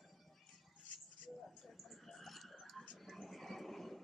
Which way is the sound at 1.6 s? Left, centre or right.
Centre.